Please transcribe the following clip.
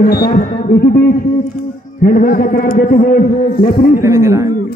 यहाँ पर इसी बीच हैंडबॉल का करार देते हुए रेफरी।